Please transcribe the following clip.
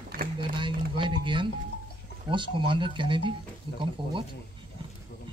And then I invite again Post Commander Kennedy to come forward.